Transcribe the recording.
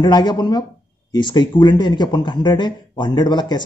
100 आ गया अपन में। अब ये इसका इक्विवेलेंट है, यानी कि अपन का 100 है, और 100 वाला कैसा।